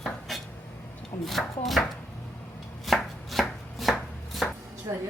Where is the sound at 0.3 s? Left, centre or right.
Centre.